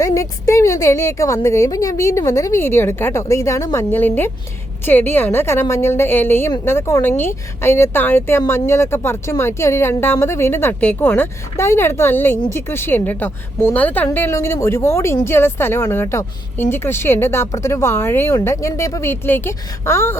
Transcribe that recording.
Next time ഞാൻ തെളിയൊക്കെ വന്നു കഴിയുമ്പോൾ ഞാൻ വീണ്ടും വന്നൊരു വീഡിയോ എടുക്കാം കേട്ടോ. ഇതാണ് മഞ്ഞളിന്റെ ചെടിയാണ്. കാരണം മഞ്ഞളിന്റെ ഇലയും അതൊക്കെ ഉണങ്ങി അതിന്റെ താഴത്തെ ആ മഞ്ഞളൊക്കെ പറിച്ചു മാറ്റി അവർ രണ്ടാമത് വീണ്ടും നട്ടേക്കുവാണ്. അതിനടുത്ത് നല്ല ഇഞ്ചി കൃഷിയുണ്ട് കേട്ടോ. 3-4 തണ്ടയുള്ളെങ്കിലും ഒരുപാട് ഇഞ്ചിയുള്ള സ്ഥലമാണ് കേട്ടോ. ഇഞ്ചി കൃഷിയുണ്ട്. അപ്പുറത്തൊരു വാഴയുണ്ട്. ഞാൻ ഇപ്പോൾ വീട്ടിലേക്ക് ആ